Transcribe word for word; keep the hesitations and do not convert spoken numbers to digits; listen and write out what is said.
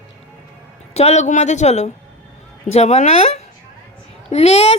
চলো ঘুমাতে চলো, যাবা না? লে।